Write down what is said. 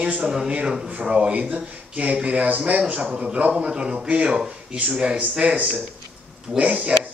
Των ονείρων του Φρόιντ και επηρεασμένος από τον τρόπο με τον οποίο οι σουρεαλιστές που έχει